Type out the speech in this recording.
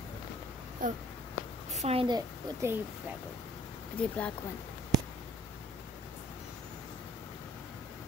Find it with the black one.